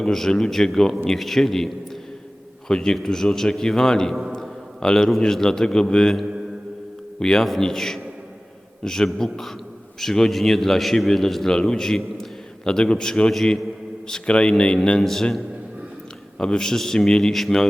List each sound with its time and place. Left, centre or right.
0.0 s a man's voice: centre
7.2 s a man's voice: centre
15.0 s a man's voice: centre